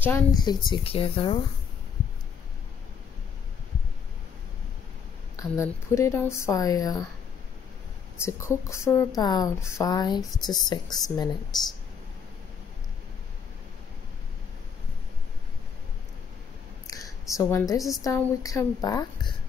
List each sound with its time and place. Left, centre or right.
0.0 s speech: centre
5.3 s speech: centre
8.3 s speech: centre
16.8 s a woman's voice: centre